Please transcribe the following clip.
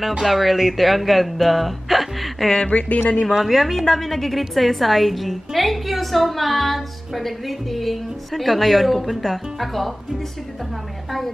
Ng flower later. Ang ganda. Ayan, birthday na ni Mommy. Mami, ang dami nag-greet sa'yo sa IG. Thank you so much for the greetings. Saan ka ngayon pupunta? Ako? Di-distribute ako mamaya. Tayo.